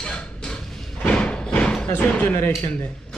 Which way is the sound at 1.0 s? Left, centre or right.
Left.